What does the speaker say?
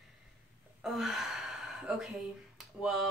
Okay, well,